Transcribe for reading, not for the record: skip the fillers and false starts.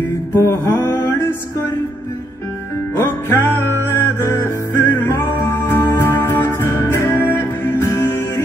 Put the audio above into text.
På harde skorper og kalle det for mat. For det vi gir.